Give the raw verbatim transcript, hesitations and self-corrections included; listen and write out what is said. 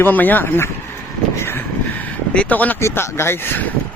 Mamaya na. Dito ko nakita, guys.